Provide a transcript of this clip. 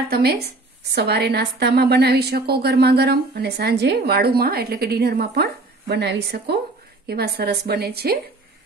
તમે સવારે નાસ્તામાં બનાવી શકો ગરમા ગરમ અને સાંજે વાળુમાં એટલે કે ડિનરમાં પણ બનાવી શકો, એવા સરસ બને છે.